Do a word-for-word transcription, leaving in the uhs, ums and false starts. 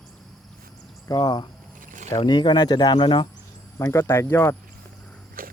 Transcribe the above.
ก็ แถวนี้ก็น่าจะดามแล้วเนาะ มันก็แตกยอด